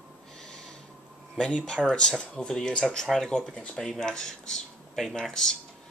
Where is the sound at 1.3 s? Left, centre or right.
Centre.